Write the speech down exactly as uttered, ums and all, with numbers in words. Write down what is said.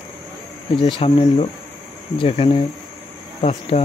এই যে সামনের লোক, যেখানে পাঁচটা।